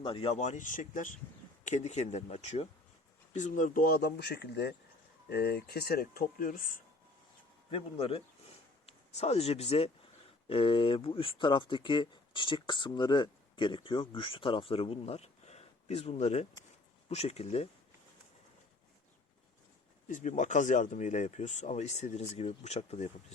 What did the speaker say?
Bunlar yabani çiçekler, kendi kendilerini açıyor. Biz bunları doğadan bu şekilde keserek topluyoruz. Ve bunları sadece bize bu üst taraftaki çiçek kısımları gerekiyor. Güçlü tarafları bunlar. Biz bunları bu şekilde bir makas yardımıyla yapıyoruz. Ama istediğiniz gibi bıçakla da yapabilirsiniz.